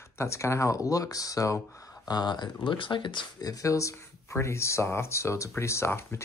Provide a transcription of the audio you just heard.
That's kind of how it looks. So it looks like it feels pretty soft. So it's a pretty soft material.